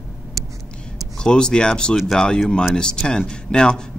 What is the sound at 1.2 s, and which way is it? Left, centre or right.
Speech, centre.